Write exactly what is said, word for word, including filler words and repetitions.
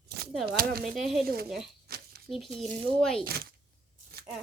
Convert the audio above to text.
แต่ว่าเราไม่ได้ให้ดูไง มีพีมด้วย